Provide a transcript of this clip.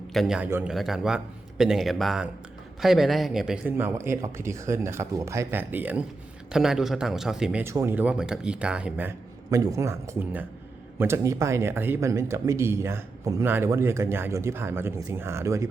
กันยายนกันแล้วกันว่าเป็นยังไงกันบ้าง ไพ่ใบแรกเนี่ยเป็นขึ้นมาว่า Eight of Pentacles นะครับหรือว่าไพ่8เหรียญทำนายดวงชะตาของชาวราศีเมษช่วงนี้เลยว่าเหมือนกับอีกาเห็นไหมมันอยู่ข้างหลังคุณนะเหมือนจากนี้ไปเนี่ยอะไรที่มันเป็นกับไม่ดีนะ ผมทำนายเลยว่าเดือนกันยายนที่ผ่านมาจนถึงสิงหาด้วยที่